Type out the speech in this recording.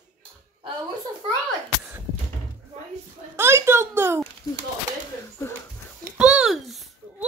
Where's the fries? I don't know. Not a bedroom. Buzz!